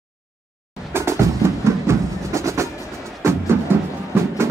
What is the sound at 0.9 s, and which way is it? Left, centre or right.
Music, right.